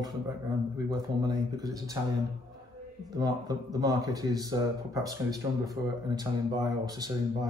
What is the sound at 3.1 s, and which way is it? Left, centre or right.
Speech, centre.